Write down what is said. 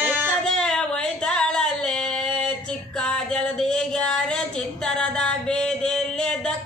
ಚಿಕ್ಕದೇ ಒಯ್ತಾಳಲ್ಲೇ ಚಿಕ್ಕ ಜಲದಿಗ್ಯಾರೆ ಚಿತ್ತರದ ಬೀದಿಯಲ್ಲಿ.